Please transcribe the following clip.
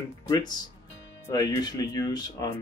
Grids that I usually use on